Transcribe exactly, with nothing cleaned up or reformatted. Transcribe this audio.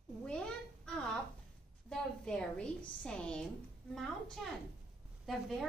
Went up the very same mountain. The very